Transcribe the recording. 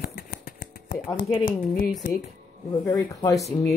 See, I'm getting music. You were very close in music.